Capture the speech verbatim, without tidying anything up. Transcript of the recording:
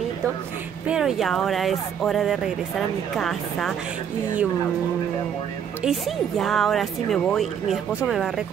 Pero ya ahora es hora de regresar a mi casa y, um, y sí, ya ahora sí me voy. Mi esposo me va a recoger.